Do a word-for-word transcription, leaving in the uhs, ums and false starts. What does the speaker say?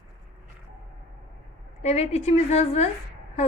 Evet, içimiz hazır.